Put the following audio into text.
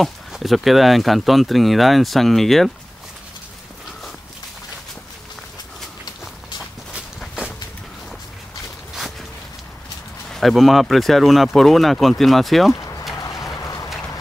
Eso queda en Cantón Trinidad, en San Miguel. Ahí vamos a apreciar una por una a continuación.